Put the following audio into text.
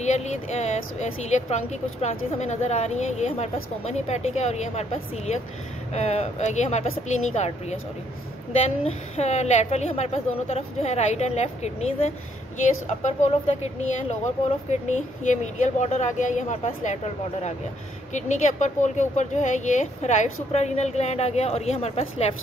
Anteriorly coeliac trunk की कुछ branches हमें नज़र आ रही हैं। ये हमारे पास कॉमन हेपेटिक है और ये हमारे पास सीलियक, ये हमारे पास स्प्लीनिक आर्टरी है, sorry. Then laterally हमारे पास दोनों तरफ जो है right and left kidneys हैं। ये upper pole of the kidney है, lower pole of kidney, ये मीडियल बॉर्डर आ गया, ये हमारे पास लेटरल बॉर्डर आ गया। किडनी के अपर पोल के ऊपर जो है ये राइट सुप्रारीनल ग्लैंड आ गया और ये हमारे पास लेफ्ट।